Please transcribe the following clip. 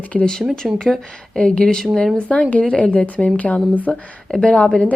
Etkileşimi, çünkü girişimlerimizden gelir elde etme imkanımızı beraberinde.